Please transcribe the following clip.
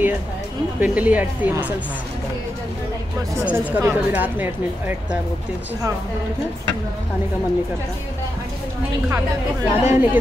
है, पिंडली ऐंठती है, मसल्स कभी कभी रात में ऐंठता है बहुत तेज। हाँ। ठीक है, खाने का मन नहीं करता। नहीं खाते तो खाते हैं लेकिन।